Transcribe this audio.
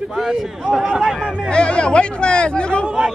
5'10". Oh, I like my man. Hell yeah, weight class, nigga.